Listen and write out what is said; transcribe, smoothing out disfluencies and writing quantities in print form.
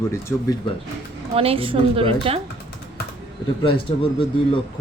ভরি 24 22। অনেক সুন্দর এটা। এটা প্রাইসটা পড়বে 2 লক্ষ।